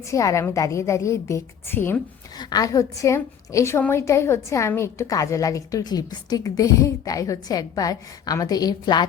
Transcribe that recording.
আর আমি দাঁড়িয়ে দাঁড়িয়ে দেখছি। আর হচ্ছে এই সময়টাই হচ্ছে আমি একটু কাজল আর একটু লিপস্টিক দিই, তাই হচ্ছে একবার আমাদের এই ফ্ল্যাট।